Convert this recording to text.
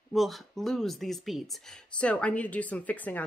will lose these beads. So I need to do some fixing on.